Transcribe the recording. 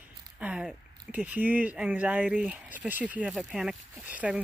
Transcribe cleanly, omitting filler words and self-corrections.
Diffuse anxiety, especially if you have a panic, starting.